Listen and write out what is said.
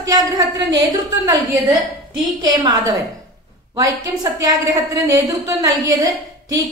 സത്യാഗ്രഹത്തിന് നേതൃത്വം നൽകിയത് TK Madhavan. Vaikom സത്യാഗ്രഹത്തിന് നേതൃത്വം നൽകിയത് ടി.